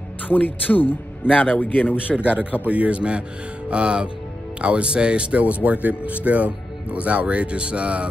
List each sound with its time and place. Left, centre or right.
0.3 s speech: left
2.1 s speech: right
5.4 s speech: right